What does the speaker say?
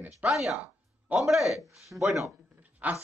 En España. ¡Hombre! Bueno,